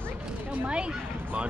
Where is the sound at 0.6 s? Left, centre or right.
Right.